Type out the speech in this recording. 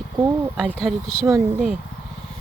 심고 알타리도 심었는데.